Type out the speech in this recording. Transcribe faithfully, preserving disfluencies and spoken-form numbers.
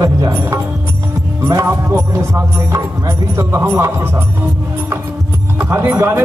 रह जाए। मैं आपको अपने साथ लेके, मैं भी चल रहा हूं आपके साथ। खाली गाने।